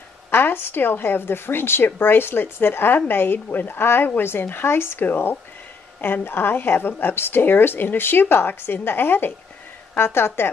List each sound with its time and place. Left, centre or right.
0.3 s speech: left
6.2 s speech: left